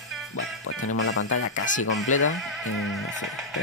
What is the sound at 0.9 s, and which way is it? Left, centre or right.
Speech, left.